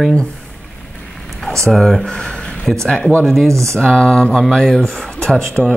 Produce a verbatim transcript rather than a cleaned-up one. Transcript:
So it's at what it is. Um, I may have touched on it.